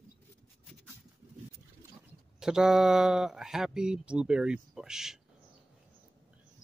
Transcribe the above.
Ta-da! A happy blueberry bush.